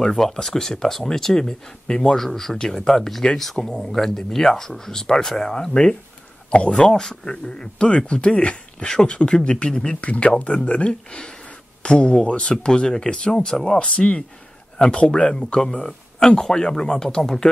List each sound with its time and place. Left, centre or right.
0.0 s speech: centre
2.1 s speech: centre; by 6.8 s left
6.8 s speech: centre
7.5 s speech: left; by 17.5 s centre